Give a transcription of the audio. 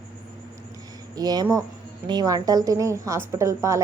ఏమో, నీ వంటలు తిని హాస్పిటల్ పాల.